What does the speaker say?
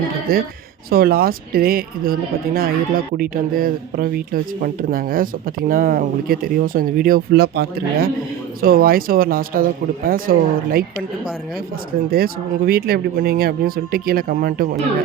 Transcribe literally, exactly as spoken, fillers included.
So last day இது வந்து பார்த்திங்கன்னா ஐயர்லாம் கூட்டிகிட்டு வந்து அதுக்கப்புறம் வீட்டில் வச்சு பண்ணிட்டுருந்தாங்க. ஸோ பார்த்திங்கன்னா உங்களுக்கே தெரியும். ஸோ இந்த வீடியோ ஃபுல்லாக பார்த்துருங்க. So voice over லாஸ்ட்டாக தான் கொடுப்பேன். ஸோ ஒரு லைக் பண்ணிட்டு பாருங்கள் ஃபஸ்ட்லேருந்து. ஸோ உங்கள் வீட்டில் எப்படி பண்ணுவீங்க அப்படின்னு சொல்லிட்டு கீழே கமெண்ட்டும் பண்ணுங்கள்.